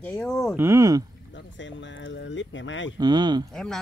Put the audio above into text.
Chị ơi. Ừ. Đón xem clip ngày mai. Ừ. Em.